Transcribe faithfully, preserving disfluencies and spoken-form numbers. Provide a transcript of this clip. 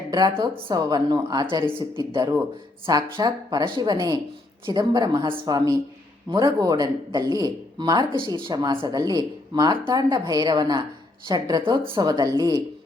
ಷಡ್ರಾತೋತ್ಸವವನ್ನು ಆಚರಿಸುತ್ತಿದ್ದರು. ಸಾಕ್ಷಾತ್ ಪರಶಿವನೇ ಚಿದಂಬರ ಮಹಾಸ್ವಾಮಿ ಮುರಗೋಡದಲ್ಲಿ ಮಾರ್ಗಶೀರ್ಷ ಮಾಸದಲ್ಲಿ ಮಾರ್ತಾಂಡ ಭೈರವನ ಷಡ್ರಥೋತ್ಸವದಲ್ಲಿ.